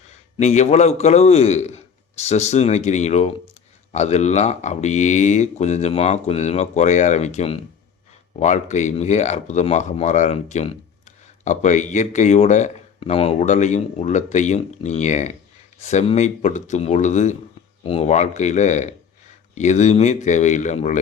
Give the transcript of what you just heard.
நீங்கள் எவ்வளவுக்களவு ஸ்ட்ரெஸ்ஸுன்னு நினைக்கிறீங்களோ அதெல்லாம் அப்படியே கொஞ்சம் கொஞ்சமாக கொஞ்சம் கொஞ்சமாக குறைய ஆரம்பிக்கும். வாழ்க்கை மிக அற்புதமாக மாற ஆரம்பிக்கும். அப்போ இயற்கையோடு நம்ம உடலையும் உள்ளத்தையும் நீங்கள் செம்மைப்படுத்தும் பொழுது உங்கள் வாழ்க்கையில் எதுவுமே தேவையில்லை. நண்பர்களே.